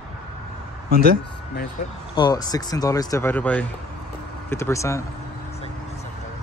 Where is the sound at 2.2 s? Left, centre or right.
Centre.